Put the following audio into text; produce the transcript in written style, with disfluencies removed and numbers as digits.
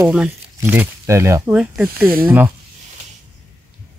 มัน นี่ดิ ได้แล้ว เว้ย ตื่นๆ เนาะ